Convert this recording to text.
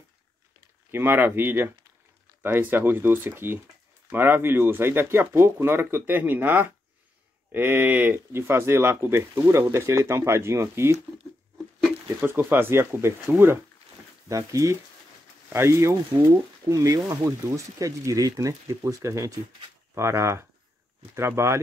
Que maravilha. Tá esse arroz doce aqui. Maravilhoso. Aí daqui a pouco, na hora que eu terminar de fazer lá a cobertura, vou deixar ele tampadinho aqui. Depois que eu fazer a cobertura daqui, aí eu vou comer um arroz doce que é de direito, né? Depois que a gente parar o trabalho.